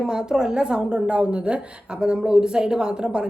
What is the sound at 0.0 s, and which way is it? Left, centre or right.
Speech, centre.